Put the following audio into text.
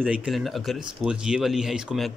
vesicle है ना, अगर सपोज़ ये वाली है, इसको मैं